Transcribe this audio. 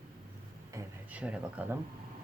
Evet, şöyle bakalım.